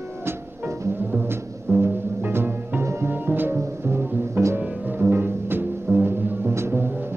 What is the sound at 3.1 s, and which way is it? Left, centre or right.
Music, right.